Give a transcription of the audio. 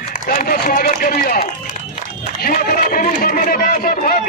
त्यांचं स्वागत करूया. शिवसेना प्रमुख सन्माननीय बाळासाहेब ठाकरे.